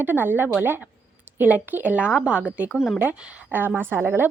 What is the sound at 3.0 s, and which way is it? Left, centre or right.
A woman's voice, right.